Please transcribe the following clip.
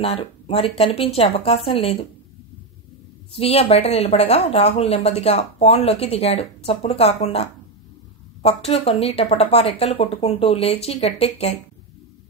వారికి కనిపించే అవకాశం లేదు. స్వీయ బయట నిలబడగా రాహుల్ నెమ్మదిగా పాండ్లోకి దిగాడు, చప్పుడు కాకుండా. పక్షులు కొన్ని టపటపా రెక్కలు కొట్టుకుంటూ లేచి గట్టెక్కాయి.